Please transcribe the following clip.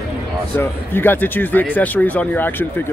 Awesome. So you got to choose the accessories on your action figure.